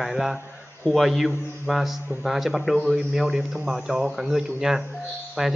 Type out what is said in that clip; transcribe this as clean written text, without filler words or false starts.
Cái là "Who are you" và chúng ta sẽ bắt đầu gửi email để thông báo cho các người chủ nhà. Và.